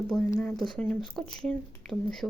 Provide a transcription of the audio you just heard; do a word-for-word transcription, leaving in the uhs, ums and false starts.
Або на односторонньому скотчі, тому що.